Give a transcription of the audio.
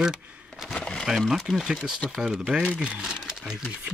I am not going to take this stuff out of the bag. I refuse.